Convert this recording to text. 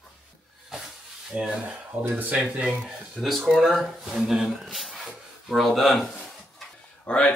And I'll do the same thing to this corner, and then we're all done. All right,